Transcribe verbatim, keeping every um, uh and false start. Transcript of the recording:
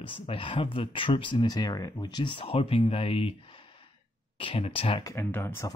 They have the troops in this area. We're just hoping they can attack and don't suffer.